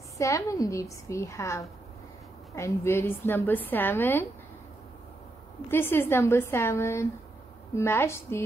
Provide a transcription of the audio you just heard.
7 leaves we have. And where is number 7? This is number 7. Match these.